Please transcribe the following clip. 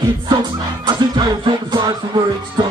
It's up. As the typhoon fall from rich.